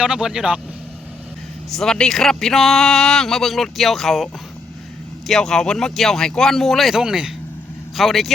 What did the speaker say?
ยวน้ำเพิ่นอยู่ดอก สวัสดีครับพี่น้อง มาเบิ่งรถเกี่ยวเขา เกี่ยวเขาเพิ่นมาเกี่ยวให้ก้อนหมูเลยทงนี่ เขาได้เกี่ยว